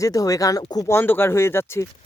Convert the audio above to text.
যেতে হবে, কারণ খুব অন্ধকার হয়ে যাচ্ছে।